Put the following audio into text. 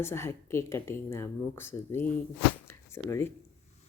ಸಹ cake ಕಟ್ಟಿಂಗ್ನ ಮುಗಿಸಿದ್ವಿ. So ನೋಡಿ.